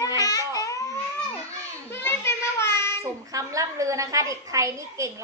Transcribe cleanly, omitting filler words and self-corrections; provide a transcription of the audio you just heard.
ไงก็ เพิ่งเล่นเป็นเมื่อวาน สมคำล่ำลือนะคะ เด็กไทยนี่เก่ง